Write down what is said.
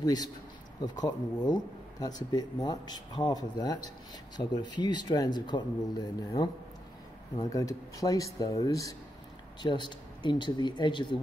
Wisp of cotton wool. That's a bit much, half of that. So I've got a few strands of cotton wool there now, and I'm going to place those just into the edge of the